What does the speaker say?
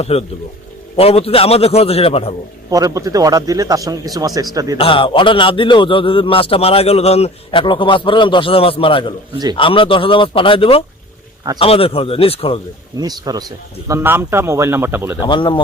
ফেরত দেবো, পরবর্তীতে আমাদের খরচে সেটা পাঠাবো। পরবর্তীতে অর্ডার দিলে তার সঙ্গে কিছু মাছ এক্সট্রা দিয়ে দেবেন। হ্যাঁ, অর্ডার না দিলেও যদি মাছটা মারা গেল, ধরুন 1 লক্ষ মাছ পাঠালাম, 10,000 মাছ মারা গেল, আমরা 10,000 মাছ পাঠাই দেবো। আমাদের খরচে, নিজ খরচে। নিজ খরচে। আপনার নামটা, মোবাইল নাম্বারটা বলে দেন। আমার নাম।